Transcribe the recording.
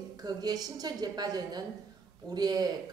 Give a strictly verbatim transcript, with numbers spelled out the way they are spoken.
거기에 신천지에 빠져있는 우리의.